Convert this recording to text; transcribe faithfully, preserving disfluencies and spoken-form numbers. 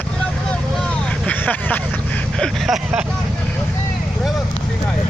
Pruebas.